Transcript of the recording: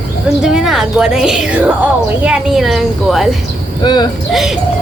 มันจะไม่น่ากลัวได้ไงออกไปแค่นี้เรายังกลัวเลย เออ